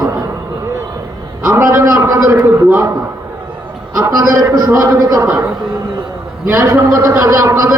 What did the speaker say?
আমরা যেন আপনাদের একটু দোয়া পাই, আপনাদের একটু সহযোগিতা পাই, ন্যায়সঙ্গত কাজে আপনাদের।